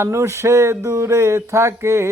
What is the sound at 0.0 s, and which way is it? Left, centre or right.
Speech, right.